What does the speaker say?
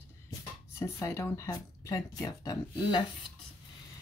since I don't have plenty of them left.